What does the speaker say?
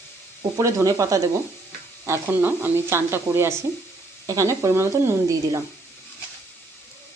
উপরে ধনে পাতা দেবো, এখন না, আমি চানটা করে আসি। এখানে পরিমাণ মতো নুন দিয়ে দিলাম।